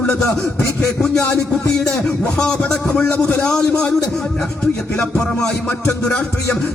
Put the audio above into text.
PK കുഞ്ഞാലിക്കുട്ടിയുടെ വഹാബ് അടക്കമുള്ള മുതലാളിമാരുടെ രാഷ്ട്രീയത്തിലപ്പുറമായി മറ്റെന്തു രാഷ്ട്രീയം?